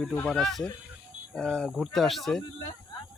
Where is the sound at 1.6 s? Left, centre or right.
Centre.